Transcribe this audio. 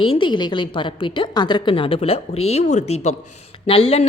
5 இலைகளையும் பரப்பிட்டு அதற்கு நடுவில் ஒரே ஒரு தீபம், நல்லெண்ணெய்.